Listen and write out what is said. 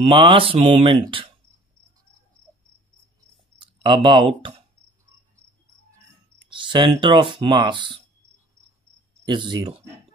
Mass moment about center of mass is zero.